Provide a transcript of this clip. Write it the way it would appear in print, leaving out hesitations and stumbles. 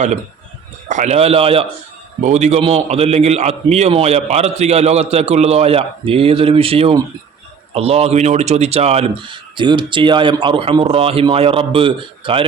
ഹലാലായ ഭൗതികമോ അതല്ലെങ്കിൽ ആത്മീയമായ പാരത്രിക ലോകത്തേക്കുള്ളതായ ഏതൊരു വിഷയവും അള്ളാഹുവിനോട് ചോദിച്ചാലും തീർച്ചയായും അർഹമുറാഹിമായ റബ്ബ്.